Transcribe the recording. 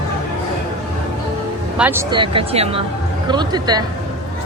Бачите, яка тема? Крутите.